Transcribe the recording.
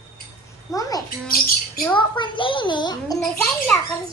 Mummy, નવો phone લઈને એટલે સાઈલા.